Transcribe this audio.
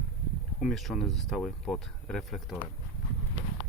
Umieszczone zostały pod reflektorem.